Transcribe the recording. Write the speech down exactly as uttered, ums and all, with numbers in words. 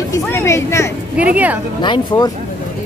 किसमें भेजना है? गिर गया। Nine four.